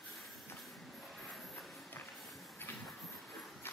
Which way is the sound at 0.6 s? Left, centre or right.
Centre.